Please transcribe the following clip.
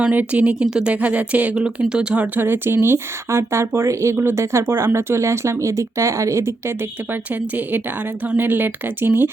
ধরনের চিনি কিন্তু দেখা যাচ্ছে, এগুলো কিন্তু ঝরঝরে চিনি। আর তারপরে এগুলো দেখার পর আমরা চলে আসলাম এদিকটায়। আর এদিকটায় দেখতে পাচ্ছেন যে এটা আরেক ধরনের লেটকা চিনি।